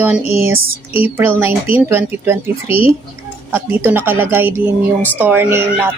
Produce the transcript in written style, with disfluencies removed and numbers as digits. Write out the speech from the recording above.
Is April 19, 2023. At dito nakalagay din yung store name na.